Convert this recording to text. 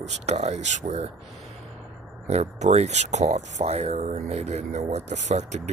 Those guys where their brakes caught fire and they didn't know what the fuck to do.